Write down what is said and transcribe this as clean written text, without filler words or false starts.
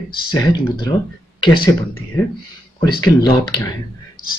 सहज मुद्रा कैसे बनती है और इसके लाभ क्या हैं।